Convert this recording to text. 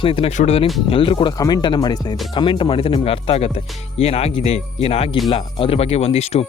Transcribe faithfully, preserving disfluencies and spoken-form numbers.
ಸ್ನೇಹಿತರೆ, ನೆಕ್ಸ್ಟ್ ವಿಡಿಯೋದಲ್ಲಿ ಎಲ್ಲರೂ ಕೂಡ ಕಮೆಂಟನ್ನು ಮಾಡಿ ಸ್ನೇಹಿತರೆ. ಕಮೆಂಟ್ ಮಾಡಿದರೆ ನಿಮ್ಗೆ ಅರ್ಥ ಆಗುತ್ತೆ ಏನಾಗಿದೆ, ಏನಾಗಿಲ್ಲ, ಅದ್ರ ಬಗ್ಗೆ ಒಂದಿಷ್ಟು.